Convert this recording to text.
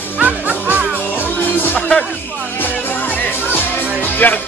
Yeah.